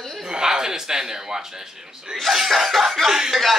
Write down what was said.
I couldn't stand there and watch that shit. I'm sorry.